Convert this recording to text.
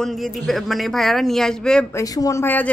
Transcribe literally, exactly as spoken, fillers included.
দিয়ে দিবে, মানে ভাইয়ারা নিয়ে আসবে, সুমন ভাইয়া।